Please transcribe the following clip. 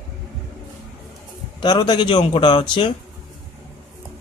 13 দাগে যে অঙ্কটা হচ্ছে।